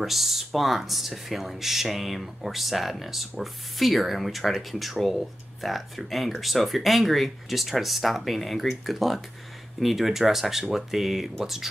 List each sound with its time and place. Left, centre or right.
0.0 s speech: centre